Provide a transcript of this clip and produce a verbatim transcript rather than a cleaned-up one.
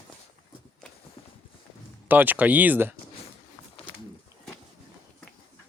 Тачка їзде.